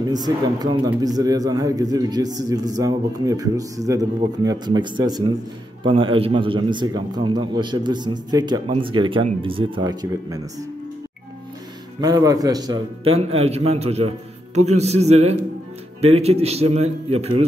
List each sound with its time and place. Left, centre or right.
0.0 s a man's voice: centre
12.0 s a man's voice: centre